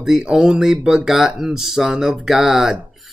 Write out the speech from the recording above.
The only begotten Son of God.